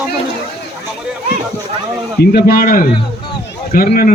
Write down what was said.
இந்த பாடல் கர்ணன்.